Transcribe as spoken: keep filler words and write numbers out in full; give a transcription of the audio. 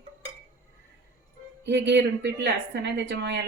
हे घेरून पिठलं असतं ना, त्याच्यामुळे याला.